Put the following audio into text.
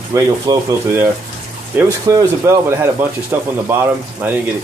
Radial flow filter there. It was clear as a bell, but it had a bunch of stuff on the bottom. I didn't get it.